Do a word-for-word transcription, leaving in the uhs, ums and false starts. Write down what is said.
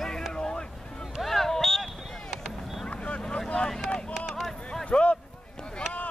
Drop.